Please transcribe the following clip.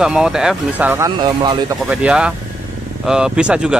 Mau TF misalkan melalui Tokopedia bisa juga.